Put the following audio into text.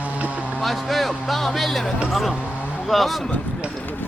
Başka yok. Tamam, elleme, dursun. Tamam. Bu kalsın. Tamam mı?